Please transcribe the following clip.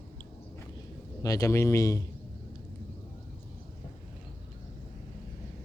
น่าจะไม่มี